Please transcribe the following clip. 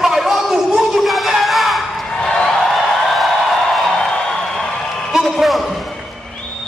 Maior do mundo, galera! Tudo pronto?